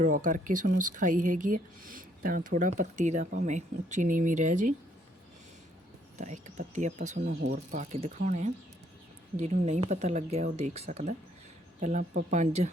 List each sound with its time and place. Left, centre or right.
0.0 s speech: right
6.1 s speech: right